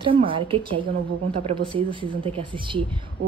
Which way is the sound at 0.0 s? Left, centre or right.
Right.